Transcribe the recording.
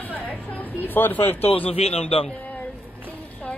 45,000 Vietnam dong.